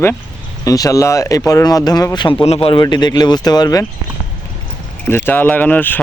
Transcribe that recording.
ইনশাল্লাহ এই পর্বের মাধ্যমে সম্পূর্ণ পর্বটি দেখলে বুঝতে পারবেন যে চারা লাগানোর।